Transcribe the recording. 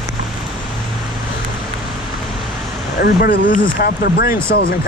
Everybody loses half their brain cells in